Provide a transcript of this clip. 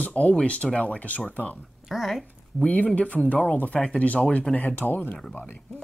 Always stood out like a sore thumb. All right. We even get from Darl the fact that he's always been a head taller than everybody.